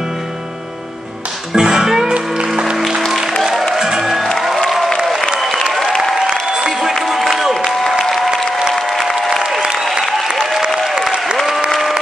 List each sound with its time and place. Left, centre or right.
1.6 s music: centre
2.1 s music: right
3.7 s music: centre
5.9 s applause: centre
7.1 s music: centre
8.7 s applause: centre
11.0 s applause: right